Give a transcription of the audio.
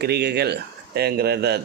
கிரிகைகள்ங்கிறத.